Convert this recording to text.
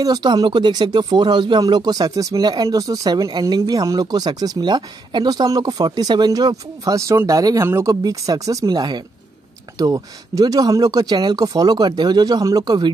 दोस्तों हम लोग को देख सकते हो 4 हाउस भी हम लोग को सक्सेस मिला एंड दोस्तों 7 एंडिंग भी हम लोग को सक्सेस मिला एंड दोस्तों हम लोग को 47 जो first round direct हम लोग को बिग सक्सेस मिला है। तो जो जो हम लोग को चैनल को फॉलो करते हो, जो जो हम लोग को।